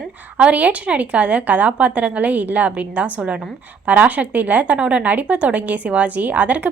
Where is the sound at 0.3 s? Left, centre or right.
Right.